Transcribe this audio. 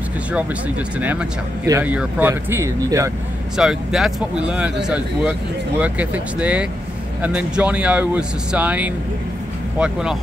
Because you're obviously just an amateur, you know, you're a privateer, and you go. So that's what we learned, is those work ethics there. And then Johnny O was the same. Like when I